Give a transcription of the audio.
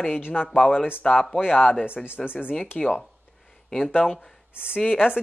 Parede na qual ela está apoiada, essa distânciazinha aqui, ó. Então, se essa